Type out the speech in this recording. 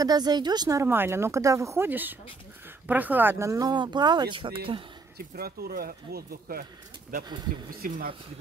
Когда зайдешь, нормально, но когда выходишь, прохладно, но плавать как-то. Температура воздуха, допустим, 18.